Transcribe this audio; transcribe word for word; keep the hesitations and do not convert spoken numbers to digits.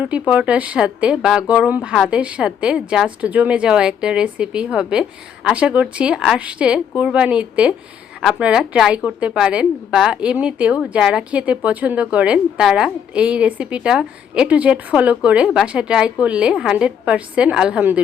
রুটি পরোটার সাথে বা গরম ভাতের সাথে জাস্ট জমে যাওয়া একটা রেসিপি হবে। আশা করছি আসছে কুরবানিতে আপনারা ট্রাই করতে পারেন, বা এমনিতেও যারা খেতে পছন্দ করেন তারা এই রেসিপিটা এ to Z follow করে বাসায় ট্রাই করলে হান্ড্রেড পারসেন্ট আলহামদুলিল্লাহ।